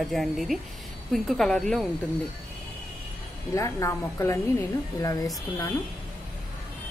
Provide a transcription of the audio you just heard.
అండి. ఇది పింక్ కలర్లో ఉంటుంది. ఇలా నా మొక్కలన్నీ నేను ఇలా వేసుకున్నాను.